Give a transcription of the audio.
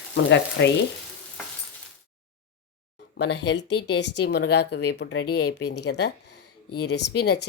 మునగాకు ఫ్రై. మన healthy tasty మునగాకు వేపుడు రెడీ అయిపోయింది కదా. ఈ రెసిపీ నచ్చి.